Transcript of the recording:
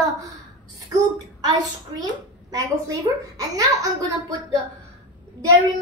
Scooped ice cream, mango flavor, and now I'm gonna put the Dairy.